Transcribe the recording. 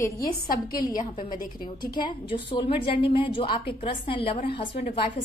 ये सबके लिए यहाँ पे मैं देख रही हूँ, ठीक है। जो सोलमेट जर्नी में है, जो आपके क्रश हैं, लवर है, हस्बैंड वाइफ है,